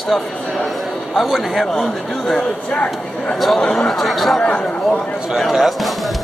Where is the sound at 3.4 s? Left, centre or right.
Centre.